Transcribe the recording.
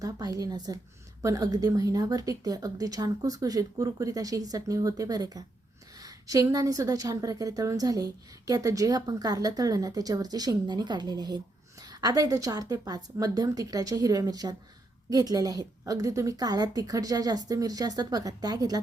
पाहिली नसेल, पण अगदी महिनाभर टिकते, अगदी छान खुसखुशीत कुरकुरीत अशी ही चटणी होते बरं का. शेंगदाणेसुद्धा छान प्रकारे तळून झाले की आता जे आपण कारलं तळलं ना त्याच्यावरचे शेंगदाणे काढलेले आहेत. आता इथं 4 ते 5 मध्यम तिखटाच्या हिरव्या मिरच्या घेतलेल्या आहेत. अगदी तुम्ही काळ्या तिखट ज्या जास्त मिरच्या असतात बघा त्या घेतला.